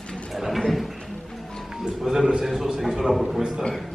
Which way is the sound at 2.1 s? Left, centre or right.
Right.